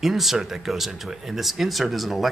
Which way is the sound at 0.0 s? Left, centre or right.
Centre.